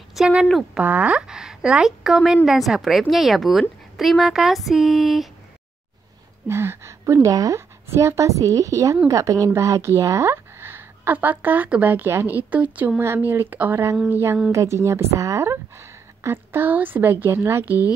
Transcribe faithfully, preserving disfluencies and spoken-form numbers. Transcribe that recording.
Jangan lupa like, komen, dan subscribe-nya ya Bun. Terima kasih. Nah, Bunda, siapa sih yang nggak pengen bahagia? Apakah kebahagiaan itu cuma milik orang yang gajinya besar? Atau sebagian lagi